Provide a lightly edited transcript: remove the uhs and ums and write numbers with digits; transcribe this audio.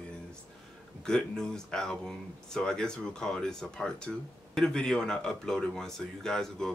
Good News album. So I guess we will call this a part two. I did a video and I uploaded one, so you guys will go.